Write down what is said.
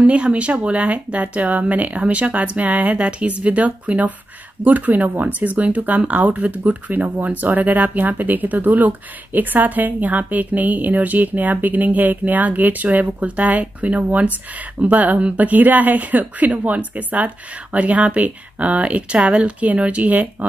हमने हमेशा बोला है दैट मैंने हमेशा कार्ड्स में आया है that he is with the queen of good queen of wands, he is going to come out with good queen of wands. और अगर आप यहाँ पे देखें तो दो लोग एक साथ है, यहाँ पे एक नई एनर्जी, एक नया बिगिनिंग है, एक नया गेट जो है वो खुलता है। Queen of wands Bagheera है queen of wands के साथ, और यहाँ पे एक ट्रैवल की एनर्जी है।